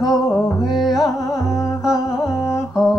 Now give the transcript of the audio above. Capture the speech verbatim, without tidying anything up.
Ho, hey, ah, ah, ah.